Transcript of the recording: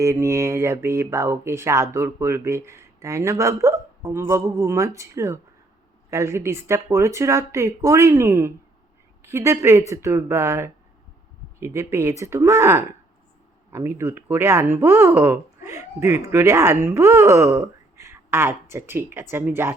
নিয়ে যাবে বা ওকে এসে আদর করবে, তাই না বাবু? বাবু ঘুমাচ্ছিল। কালকে ডিস্টার্ব করেছে রাতে? করিনি। খিদে পেয়েছে তো এবার? খিদে পেয়েছে তোমার? আমি দুধ করে আনবো, দুধ করে আনবো। আচ্ছা ঠিক আছে, আমি যাচ্ছি।